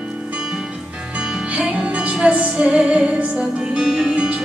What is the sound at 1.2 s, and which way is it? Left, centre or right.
Music, centre.